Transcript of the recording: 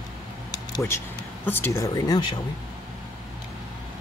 Which, let's do that right now, shall we?